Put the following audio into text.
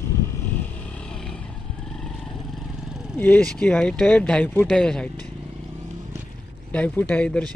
ये इसकी हाइट है 2.5 फुट है, हाइट 2.5 फुट है इधर से।